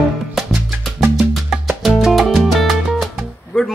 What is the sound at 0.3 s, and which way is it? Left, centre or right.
Music, centre.